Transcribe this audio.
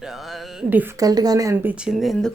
డిఫికల్ట్గానే అనిపించింది. ఎందుకు?